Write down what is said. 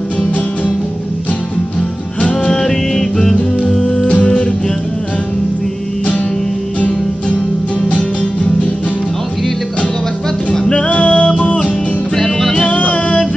Hari berganti, namun tiada.